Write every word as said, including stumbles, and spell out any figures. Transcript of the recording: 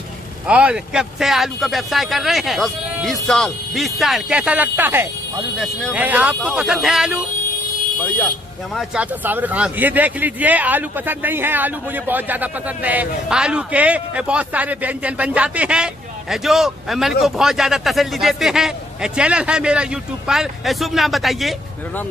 और कब से आलू का व्यवसाय कर रहे हैं? दस बीस साल। बीस साल। कैसा लगता है? आलू बेचने में आपको पसंद है आलू? बढ़िया। ये हमारे चाचा साबिर खान। ये देख लीजिए, आलू पसंद नहीं है, आलू मुझे बहुत ज्यादा पसंद है। आलू के बहुत सारे व्यंजन बन जाते हैं जो मन को बहुत ज्यादा तसल्ली देते हैं। चैनल है मेरा यूट्यूब पर, शुभ नाम बताइए। मेरा नाम।